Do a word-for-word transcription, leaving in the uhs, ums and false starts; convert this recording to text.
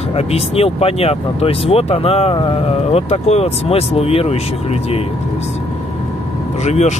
Объяснил понятно. То есть вот она, вот такой вот смысл у верующих людей. То есть живешь.